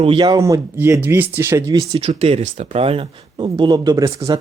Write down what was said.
Уявимо, є 200, ще 200, 400, правильно? Ну, було б добре сказати.